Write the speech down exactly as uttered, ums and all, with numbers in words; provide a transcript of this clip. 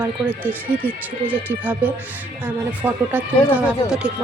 করে দেখিয়ে দিচ্ছিলো যে কীভাবে মানে ফটোটা তুলতে হবে। আমি তো ঠিক।